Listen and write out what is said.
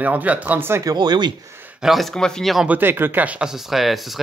On est rendu à 35 euros, et oui. Alors, est-ce qu'on va finir en beauté avec le cash? Ah, ce serait